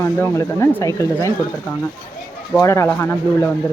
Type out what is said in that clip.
வந்து உங்களுக்கு வந்து சைக்கிள் டிசைன் கொடுத்துருக்காங்க. பார்டர் அழகான ப்ளூவில் வந்துருது.